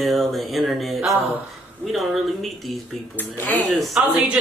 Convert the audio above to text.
And internet, so we don't really meet these people, man. We just Oh, so you